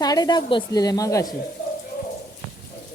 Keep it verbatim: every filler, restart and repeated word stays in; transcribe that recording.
साडे धाक बसलेले मगाशी.